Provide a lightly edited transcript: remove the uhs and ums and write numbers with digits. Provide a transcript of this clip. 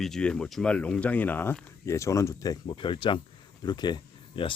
위주의 뭐 주말 농장이나 전원주택, 뭐 별장 이렇게.